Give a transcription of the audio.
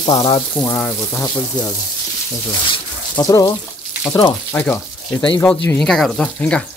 Parado com água, tá, rapaziada? Patrão, patrão, aqui, ó. Ele tá em volta de mim. Vem cá, garoto, ó. Vem cá.